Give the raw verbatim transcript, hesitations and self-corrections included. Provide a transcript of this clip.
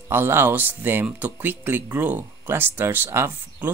Allows them to quickly grow clusters of